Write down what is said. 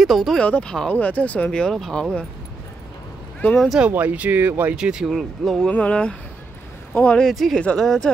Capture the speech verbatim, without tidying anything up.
度都有得跑嘅，即係上邊有得跑嘅。咁樣即係圍住圍住條路咁樣咧。我話你哋知其實咧，即係。